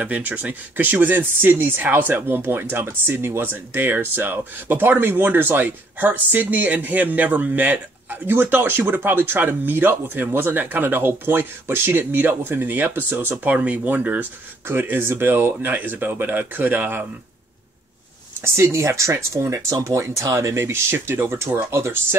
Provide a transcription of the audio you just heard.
Of interesting, because she was in Sydney's house at one point in time, but Sydney wasn't there. So, but part of me wonders, like, her, Sydney and him never met. You would thought she would have probably tried to meet up with him. Wasn't that kind of the whole point? But she didn't meet up with him in the episode. So part of me wonders, could Isabel, not Isabel, but could Sydney have transformed at some point in time and maybe shifted over to her other self?